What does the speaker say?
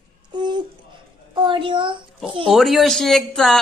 Oreo shake था।